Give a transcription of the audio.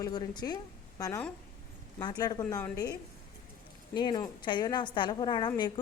గురించి మనం మాట్లాడుకుందామండి. నేను చదివిన స్థల పురాణం మీకు.